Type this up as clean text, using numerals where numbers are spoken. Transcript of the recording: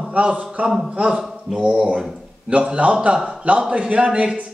Raus, komm raus. Nein. Noch lauter, lauter, ich höre nichts.